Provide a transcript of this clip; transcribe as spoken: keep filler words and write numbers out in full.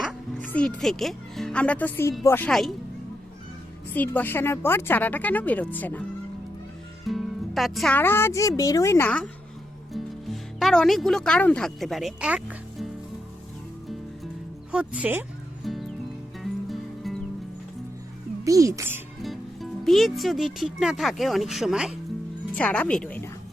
Seed থেকে আমরা তো সিড বসাই, সিড বসানোর পর চারাটা কেন বেরোচ্ছে না? তা চারা যে বেরোয় না তার অনেকগুলো কারণ থাকতে পারে। এক হচ্ছে বীজ, বীজ যদি ঠিক না থাকে অনেক সময় চারা বেরোয় না।